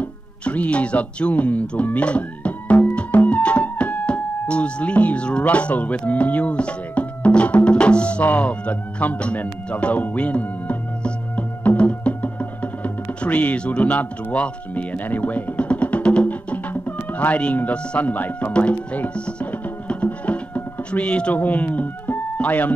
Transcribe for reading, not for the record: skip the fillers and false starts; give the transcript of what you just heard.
Trees attuned to me, whose leaves rustle with music to the soft accompaniment of the winds. Trees who do not dwarf me in any way, hiding the sunlight from my face. Trees to whom I am